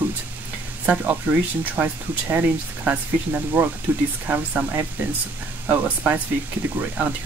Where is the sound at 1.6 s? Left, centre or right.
Right.